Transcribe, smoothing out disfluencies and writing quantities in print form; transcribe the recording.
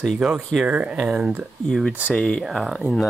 So you go here and you would say in the